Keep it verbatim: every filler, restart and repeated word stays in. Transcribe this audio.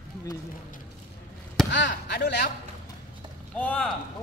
Ah, I do left. Four.